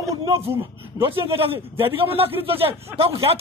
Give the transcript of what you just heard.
Ndinobvuma ndochengeta dzadika muna Kristu chai kakudya.